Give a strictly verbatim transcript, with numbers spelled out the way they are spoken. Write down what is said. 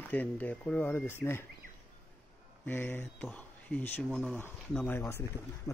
点で、これはあれですね。えっと、品種ものの名前忘れてるな。